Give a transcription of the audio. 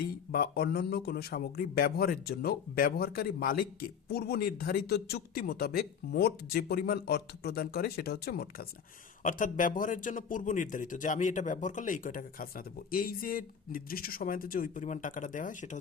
বা অন্যান্য কোনো সামগ্রী ব্যবহারের জন্য ব্যবহারকারী মালিককে পূর্ব নির্ধারিত চুক্তি মোতাবেক মোট যে পরিমাণ অর্থ প্রদান করে সেটা হচ্ছে মোট খাজনা। অর্থাৎ ব্যবহারের জন্য পূর্ব নির্ধারিত যে আমি এটা ব্যবহার করলে এই কয় টাকা খাজনা দেবো, এই যে নির্দিষ্ট সময় যে ওই পরিমাণ টাকাটা দেওয়া হয় সেটা।